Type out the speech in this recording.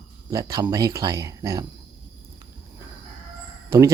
และทำไว้ให้ใครนะครับ ตรงนี้